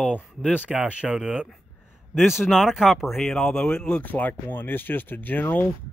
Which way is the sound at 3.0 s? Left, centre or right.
Centre.